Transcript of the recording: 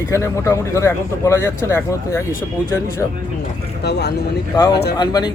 এখানে মোটামুটি ধরো এখন তো বলা যাচ্ছে না, এখনও তো এসে পৌঁছায়নি সব। তাও আনুমানিক? তাও আনুমানিক।